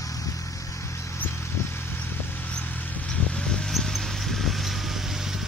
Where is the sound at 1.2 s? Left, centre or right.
Left.